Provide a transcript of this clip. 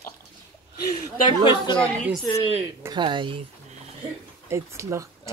Don't post it on YouTube. Cave. It's locked.